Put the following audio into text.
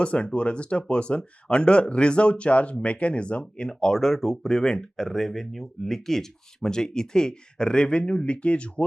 To a registered person under reserve charge mechanism in order to prevent revenue leakage. म्हणजे इथे revenue leakage होत.